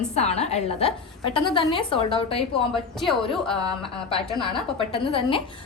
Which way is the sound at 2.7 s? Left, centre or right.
Centre.